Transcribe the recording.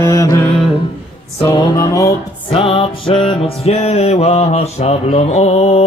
Co nam obca przemoc wzięła, szablą.